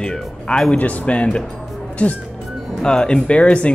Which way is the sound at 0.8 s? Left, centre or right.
Left.